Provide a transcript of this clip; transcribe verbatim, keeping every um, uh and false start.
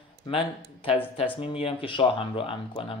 من تصمیم می‌گیرم که شاهم رو امن کنم.